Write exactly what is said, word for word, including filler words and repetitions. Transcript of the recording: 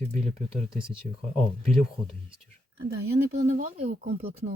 Біля півтори тисячі виходить. О, біля входу їсть уже. А, да, я не планувала його комплексно.